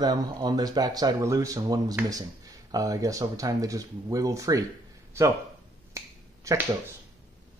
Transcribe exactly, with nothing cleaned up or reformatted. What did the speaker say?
Them on this backside were loose and one was missing. Uh, I guess over time they just wiggled free. So check those.